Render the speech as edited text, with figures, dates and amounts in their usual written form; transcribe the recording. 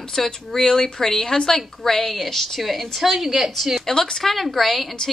So it's really pretty. It has like grayish to it until you get to, it looks kind of gray until